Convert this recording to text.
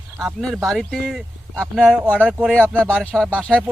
আপনার বাড়িতে আপনার অর্ডার করে আপনার বাসায়।